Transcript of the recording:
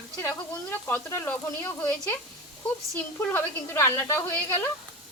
দেখো বন্ধুরা কতটা লোভনীয় হয়েছে, খুব সিম্পলভাবে কিন্তু রান্নাটা হয়ে গেল।